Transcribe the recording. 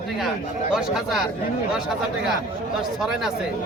টাকা, 10,000, 10,000 টাকা, 10 ছড়াইন আছে।